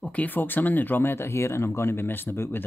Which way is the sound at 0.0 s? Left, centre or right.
Centre.